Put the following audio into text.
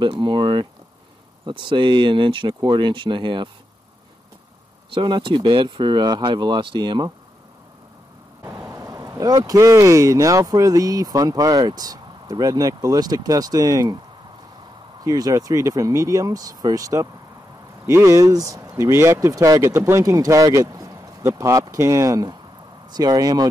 Bit more, let's say an inch and a quarter, inch and a half. So not too bad for high velocity ammo. Okay, now for the fun part, the Rednek ballistic testing. Here's our three different mediums. First up is the reactive target, the blinking target, the pop can. See our ammo